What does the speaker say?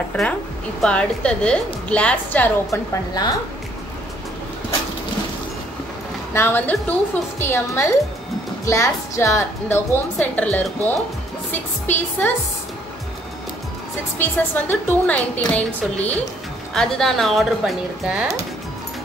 காட்டுறேன். இப்போ அடுத்தது class jar open பண்ணலாம். நான் வந்து 250 ml glass jar இந்த ஹோம் சென்டரில் இருக்கும். 6 பீசஸ் வந்து 299 சொல்லி அதுதான் நான் ஆர்டர் பண்ணியிருக்கேன்.